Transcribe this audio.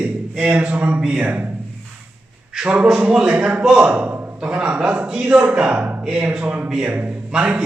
M সমান BM. সর্বসম লেখার পর তখন আমরা কি দরকার? এম সমান বিএম মানে কি?